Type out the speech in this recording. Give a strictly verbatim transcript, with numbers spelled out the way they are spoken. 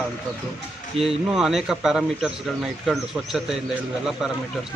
ಅಂಥದ್ದು, ಈ ಇನ್ನೂ ಅನೇಕ ಪ್ಯಾರಾಮೀಟರ್ಸ್ಗಳನ್ನ ಇಟ್ಕೊಂಡು, ಸ್ವಚ್ಛತೆಯಿಂದ ಹಿಡಿದು ಎಲ್ಲ ಪ್ಯಾರಾಮೀಟರ್ಸ್ನ.